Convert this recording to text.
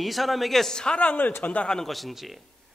이 사람에게 사랑을 전달하는 것인지.